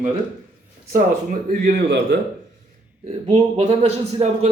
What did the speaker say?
Bunları. Sağ olsunlar ilgileniyorlar da. Bu vatandaşın silahı bu kadar.